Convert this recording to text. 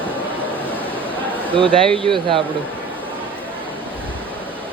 દૂધ આવી ગયું છે આપણું.